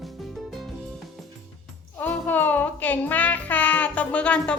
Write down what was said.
โอ้โห เก่งมากค่ะ ตบมือก่อนตบ